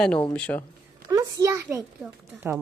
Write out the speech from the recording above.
Olmuş o. Ama siyah renk yoktu. Tamam.